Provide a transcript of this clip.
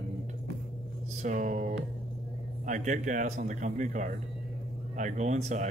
So I get gas on the company card. I go inside.